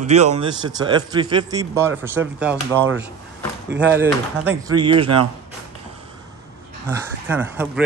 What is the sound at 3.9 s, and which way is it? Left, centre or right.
Speech, centre.